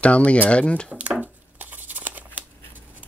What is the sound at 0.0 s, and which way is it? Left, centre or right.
Speech, left.